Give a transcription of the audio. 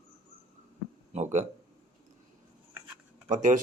നോക്കുക. അത്യാവശ്യം.